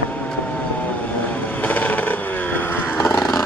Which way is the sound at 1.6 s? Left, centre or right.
Left.